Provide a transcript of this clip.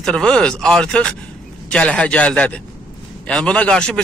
Traktorunuz artıq gələhəgəldədir. Yəni buna qarşı bir